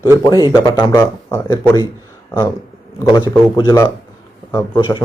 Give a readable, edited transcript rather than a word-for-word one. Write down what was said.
তো এরপরে এই ব্যাপারটা আমরা এরপরেই গলাচিপা উপজেলা প্রশাসন।